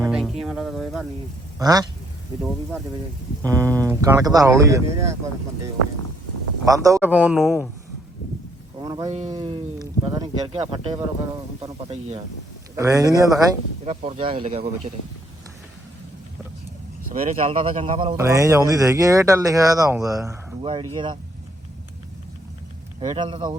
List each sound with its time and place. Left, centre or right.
0.0 s music: centre
1.5 s speech: centre
3.4 s speech: centre
6.7 s a man's voice: centre
8.8 s speech: centre
12.7 s speech: centre
17.2 s speech: right
23.0 s speech: centre